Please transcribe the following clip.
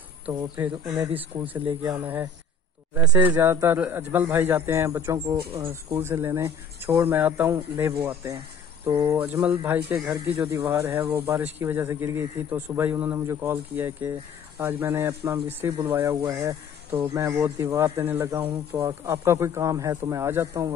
तो फिर उन्हें भी स्कूल से लेके आना है। वैसे ज़्यादातर अजमल भाई जाते हैं बच्चों को स्कूल से लेने, छोड़ मैं आता हूँ, ले वो आते हैं। तो अजमल भाई के घर की जो दीवार है वो बारिश की वजह से गिर गई थी, तो सुबह ही उन्होंने मुझे कॉल किया है कि आज मैंने अपना मिस्त्री बुलवाया हुआ है, तो मैं वो दीवार देने लगा हूँ, तो आपका कोई काम है तो मैं आ जाता हूँ।